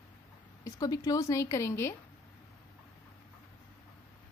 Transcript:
इसको भी क्लोज नहीं करेंगे।